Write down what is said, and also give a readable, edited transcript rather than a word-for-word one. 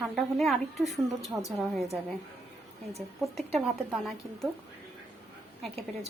ঠান্ডা হলে আরেকটু সুন্দর ঝরঝরা হয়ে যাবে। এই যে প্রত্যেকটা ভাতের দানা কিন্তু একেবারে।